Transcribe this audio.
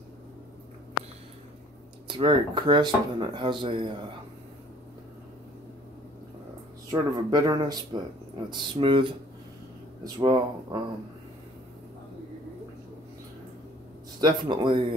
It's very crisp and it has a sort of a bitterness, but it's smooth as well. It's definitely